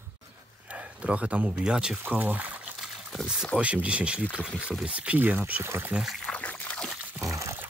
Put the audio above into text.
Trochę tam ubijacie w koło. Tak z 8-10 litrów niech sobie spije na przykład, nie? O.